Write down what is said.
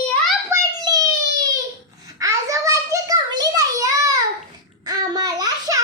पडली आजोबाची कवली नाही आम्हाला.